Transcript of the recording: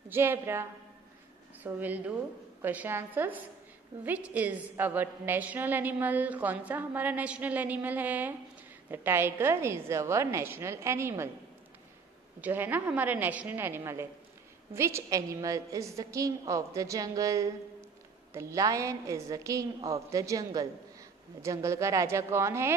Zebra. So we'll do question answers. Which is our national animal? कौन सा हमारा national animal है? The tiger is our national animal. जो है ना हमारा नेशनल एनिमल है। Which animal is the king of the jungle? The lion is the king of the jungle. जंगल का राजा कौन है?